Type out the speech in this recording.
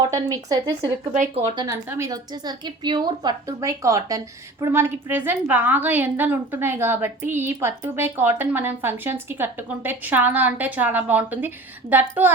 Cotton mix అయితే silk by cotton అంటాం. ఇది వచ్చేసరికి ప్యూర్ పట్టు బై కాటన్. ఇప్పుడు మనకి ప్రెసెంట్ బాగా ఎండలు ఉంటున్నాయి కాబట్టి ఈ పట్టు బై కాటన్ మనం ఫంక్షన్స్కి కట్టుకుంటే చాలా అంటే చాలా బాగుంటుంది. దట్.